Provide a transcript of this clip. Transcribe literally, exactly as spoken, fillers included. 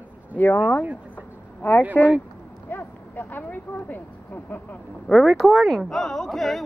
You're on? Action? Yes, I'm recording. We're recording. Oh, okay.